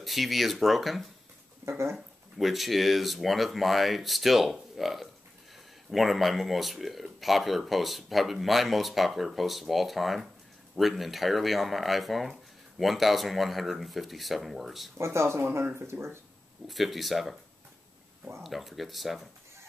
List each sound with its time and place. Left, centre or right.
0.0 s speech: centre
1.7 s speech: right
2.0 s speech: centre
15.0 s speech: right
16.6 s speech: centre
18.4 s speech: centre